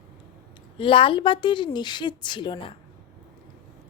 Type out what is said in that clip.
লাল বাতির নিষেধ ছিল না।